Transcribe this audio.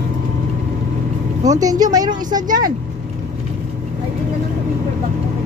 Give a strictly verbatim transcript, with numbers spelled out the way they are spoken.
Mountain Dew, mayroong isa dyan. Ay, yun na lang sa paper bag.